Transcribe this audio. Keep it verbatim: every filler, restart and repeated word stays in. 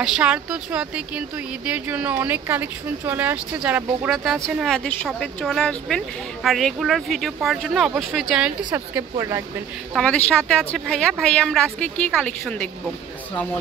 আর সার্থ ছোঁয়াতে কিন্তু ঈদের জন্য অনেক কালেকশন চলে আসছে। যারা বগুড়াতে আছেন ভাইয়াদের শপে চলে আসবেন। আর রেগুলার ভিডিও পাওয়ার জন্য অবশ্যই চ্যানেলটি সাবস্ক্রাইব করে রাখবেন। তো আমাদের সাথে আছে ভাইয়া। ভাইয়া, আমরা আজকে কি কালেকশন দেখব? আসসালামু।